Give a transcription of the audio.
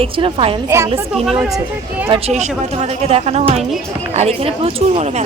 দেখছিলাম finally sunglass কিনেওছে, but সেই সময় তোমাদেরকে দেখানো হয়নি। আর এখানে প্রচুর বড় মেলা।